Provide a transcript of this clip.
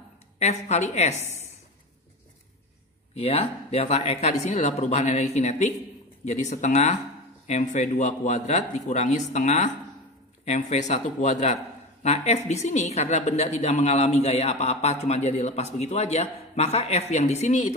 F kali S. Ya, delta EK di sini adalah perubahan energi kinetik. Jadi setengah mv2 kuadrat dikurangi setengah mv1 kuadrat. Nah, F di sini karena benda tidak mengalami gaya apa-apa, cuma dia dilepas begitu aja, maka F yang di sini itu